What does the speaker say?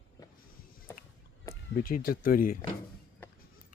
ব্রিটিশদের তৈরি।